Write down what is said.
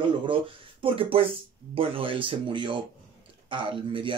Lo logró porque pues, bueno, él se murió al mediados.